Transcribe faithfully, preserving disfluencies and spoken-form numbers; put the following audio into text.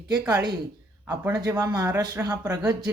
एकेकाळी आपण जेव्हा महाराष्ट्र हा प्रगत.